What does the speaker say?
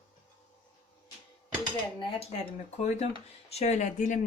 Üzerine etlerimi koydum. Şöyle dilim.